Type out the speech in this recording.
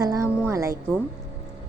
আসসালামু আলাইকুম।